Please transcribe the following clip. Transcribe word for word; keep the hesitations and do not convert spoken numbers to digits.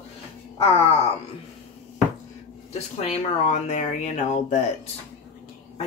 Um, disclaimer on there, you know, that I